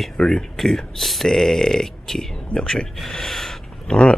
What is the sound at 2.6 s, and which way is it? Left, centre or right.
Speech, centre.